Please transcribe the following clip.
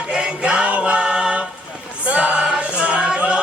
Gęgała, starsza.